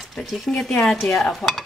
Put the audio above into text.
But you can get the idea of what we're